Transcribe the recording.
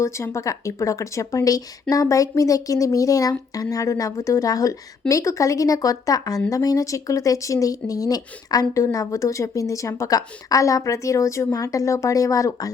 చంపక. ఇప్పుడు ఒకటి చెప్పండి, నా బైక్ మీద ఎక్కింది మీరేనా అన్నాడు నవ్వుతూ రాహుల్. మీకు కలిగిన కొత్త అందమైన చిక్కులు తెచ్చింది నేనే అంటూ నవ్వుతూ చెప్పింది చంపక. అలా ప్రతిరోజు మాటల్లో పడేవారు.